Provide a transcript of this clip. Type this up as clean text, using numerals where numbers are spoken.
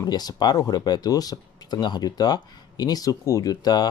Separuh daripada itu, setengah juta. Ini suku juta.